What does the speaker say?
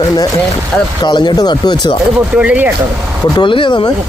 തന്നെ കളഞ്ഞിട്ട് നട്ടു വെച്ചതാ. ഇത് പൊട്ടുവെള്ളരി കേട്ടോ. പൊട്ടുവെള്ളരി ഏതാ?